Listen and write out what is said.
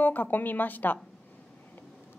を囲みました。